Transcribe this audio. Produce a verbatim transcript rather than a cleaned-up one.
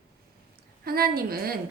하나님은.